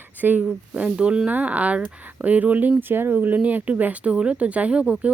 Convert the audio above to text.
সেই দোলনা আর ওই রোলিং চেয়ার ওগুলো নিয়ে একটু ব্যস্ত হলো। তো যাই হোক, ওকেও।